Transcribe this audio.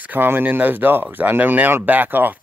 It's common in those dogs. I know now to back off.